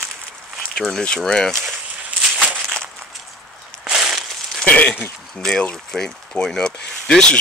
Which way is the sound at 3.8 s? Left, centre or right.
Centre.